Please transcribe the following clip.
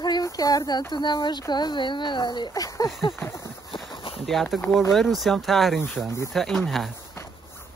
تحریم کردن تو نمایشگاه بین‌المللی. دیگه حتی گربه روسی هم تحریم شدن دیگه تا این حد.